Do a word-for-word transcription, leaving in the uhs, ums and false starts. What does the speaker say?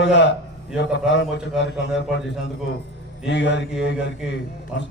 ఈ యొక్క ప్రారంభోత్సవ కార్యక్రమం ఏర్పాటు చేసినందుకు ఈ గారికి, ఏ గారికి.